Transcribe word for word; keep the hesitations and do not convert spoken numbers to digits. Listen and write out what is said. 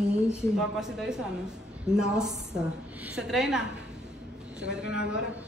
Tô há quase dois anos. Nossa. Você treina? Você vai treinar agora?